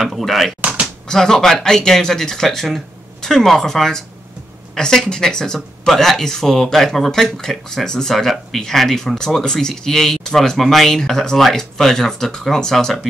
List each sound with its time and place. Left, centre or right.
0.0 s speech: centre
0.6 s a sound: right
1.0 s speech: centre